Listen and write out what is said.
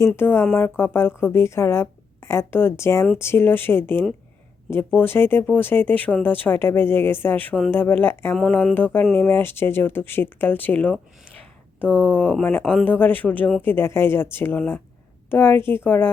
কিন্তু আমার কপাল খুবই খারাপ, এত জ্যাম ছিল সেদিন যে পৌঁছাইতে পৌঁছাইতে সন্ধ্যা 6টা বেজে গেছে। আর সন্ধ্যাবেলা এমন অন্ধকার নেমে আসছে, যেহেতু শীতকাল ছিল, তো মানে অন্ধকারে সূর্যমুখী দেখাই যাচ্ছিল না। তো আর কি করা।